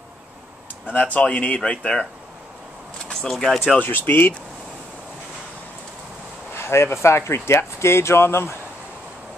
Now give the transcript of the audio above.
And that's all you need right there. This little guy tells your speed. I have a factory depth gauge on them.